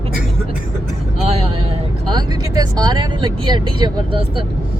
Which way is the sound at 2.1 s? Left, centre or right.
Centre.